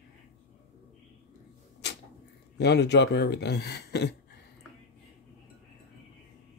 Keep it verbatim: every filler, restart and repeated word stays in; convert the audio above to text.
Yeah, I'm just dropping everything.